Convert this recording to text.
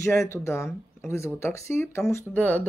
Езжаю туда, вызову такси, потому что до